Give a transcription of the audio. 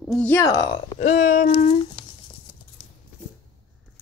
Ja.